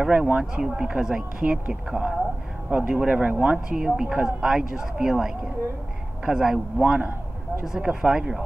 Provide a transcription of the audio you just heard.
I want to you because I can't get caught. Or I'll do whatever I want to you because I just feel like it. Because I wanna. Just like a 5-year-old.